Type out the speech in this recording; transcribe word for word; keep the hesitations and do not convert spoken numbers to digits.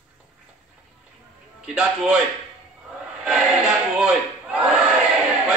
Kidatu oye! Kidatu oye! Kwa